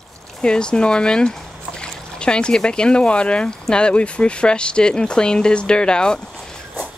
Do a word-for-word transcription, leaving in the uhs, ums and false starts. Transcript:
Here's Norman trying to get back in the water now that we've refreshed it and cleaned his dirt out.